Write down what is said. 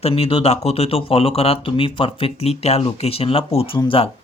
तर मी जो दाखवतोय तो फॉलो करा, तुम्ही परफेक्टली त्या लोकेशनला पोहोचून जाल.